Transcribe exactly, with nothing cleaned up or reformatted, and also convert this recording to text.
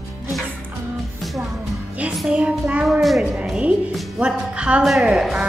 These are flowers. Yes, they are flowers, right? What color are